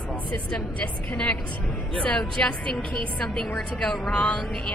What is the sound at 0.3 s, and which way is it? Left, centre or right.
A woman's voice, centre.